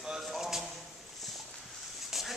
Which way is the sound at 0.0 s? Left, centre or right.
Centre.